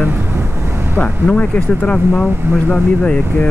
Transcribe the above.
Pá, não é que esta trave mal, mas dá-me ideia que é